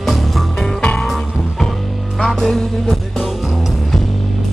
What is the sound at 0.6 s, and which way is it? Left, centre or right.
Music, centre.